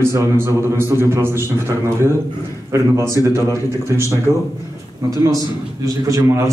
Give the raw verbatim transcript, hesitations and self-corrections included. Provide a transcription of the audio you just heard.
Licealnym Zawodowym Studium Plastycznym w Tarnowie, renowacji detalu architektonicznego. Natomiast jeżeli chodzi o malarstwo,